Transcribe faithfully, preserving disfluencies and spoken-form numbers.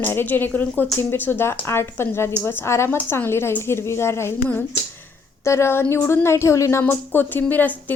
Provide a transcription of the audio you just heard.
आहे, जेणेकरून कोथिंबीरसुद्धा आठ पंधरा दिवस आरामात चांगली राहील, हिरवीगार राहील म्हणून. तर निवडून नाही ठेवली ना मग कोथिंबीर असतील.